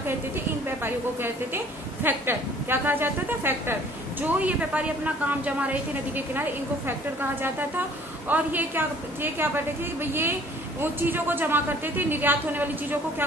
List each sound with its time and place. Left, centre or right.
0.8 s a woman's voice: right
10.8 s a woman's voice: right